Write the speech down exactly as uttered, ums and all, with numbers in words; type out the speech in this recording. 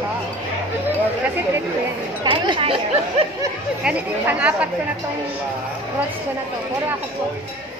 Kasi trip ko yan. Kain tayo. Kani, pang-apat ko na tong fruits ko na to. Puro ako po.